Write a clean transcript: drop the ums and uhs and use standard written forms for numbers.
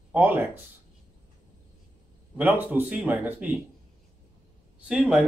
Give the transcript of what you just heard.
All x belongs to C minus B. C minus